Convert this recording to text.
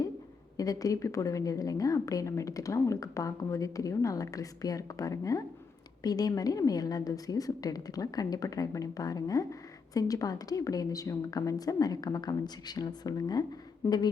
இதை திருப்பி போட வேண்டியது இல்லைங்க, அப்படியே நம்ம எடுத்துக்கலாம். உங்களுக்கு பார்க்கும்போதே தெரியும் நல்லா கிறிஸ்பியாக இருக்குது பாருங்கள். இப்போ இதே மாதிரி நம்ம எல்லா தோசையும் சுட்டு எடுத்துக்கலாம். கண்டிப்பாக ட்ரை பண்ணி பாருங்கள். செஞ்சு பார்த்துட்டு எப்படி இருந்துச்சுன்னு உங்கள் கமெண்ட்ஸை மறக்காமல் கமெண்ட் செக்ஷனில் சொல்லுங்கள். இந்த